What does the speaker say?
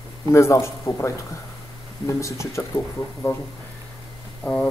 Не знам какво прави тук. Не мисля, че е чак толкова важно.